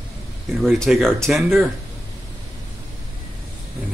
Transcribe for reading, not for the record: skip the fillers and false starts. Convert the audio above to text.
Getting ready to take our tender and